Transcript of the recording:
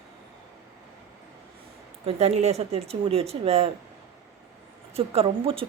கொஞ்சம் தண்ணி லேசாக தெளித்து மூடி வச்சு சுக்கா ரொம்ப.